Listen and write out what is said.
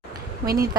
Vineeta.